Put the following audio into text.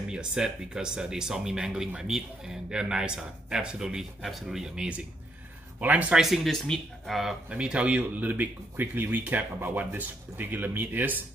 Me a set because they saw me mangling my meat, and their knives are absolutely, absolutely amazing. While I'm slicing this meat, let me tell you a little bit quickly recap about what this particular meat is.